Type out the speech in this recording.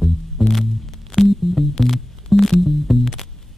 (no speech)